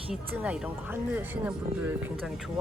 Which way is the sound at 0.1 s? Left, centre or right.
Centre.